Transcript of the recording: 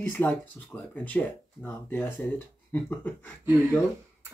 Please like, subscribe and share. Now, there I said it. Here we go.